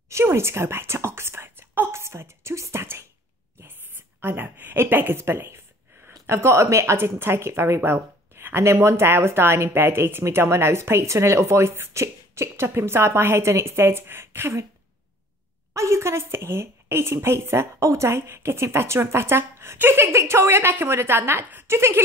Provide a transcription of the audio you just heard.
She wanted to go back to Oxford. Oxford to study. Yes, I know, it beggars belief. I've got to admit, I didn't take it very well. And then one day I was lying in bed eating my Domino's pizza and a little voice chicked up inside my head and it said, Karen, are you going to sit here eating pizza all day, getting fatter and fatter? Do you think Victoria Beckham would have done that? Do you think